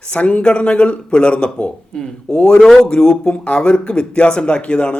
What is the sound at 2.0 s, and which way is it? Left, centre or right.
A man's voice, centre.